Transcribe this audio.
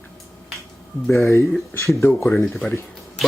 সিদ্ধও করে নিতে পারি।